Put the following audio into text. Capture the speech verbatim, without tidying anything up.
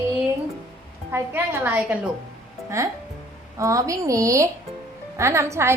ง ใครแกล้งอะไรกันลูก ฮะ อ๋อ วิ่งหนี อ่ะนำชัย。